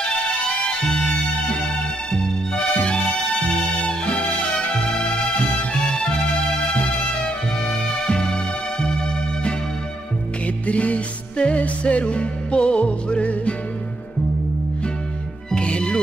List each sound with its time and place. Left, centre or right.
0.8 s music: centre
2.5 s music: left
3.0 s music: centre
4.0 s music: left
8.1 s music: centre
10.4 s music: left
11.3 s music: left
15.5 s music: left